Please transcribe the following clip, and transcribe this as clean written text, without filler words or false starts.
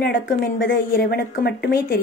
நடக்கும் என்பது இறைவனுக்கு மட்டுமே தெரியும்.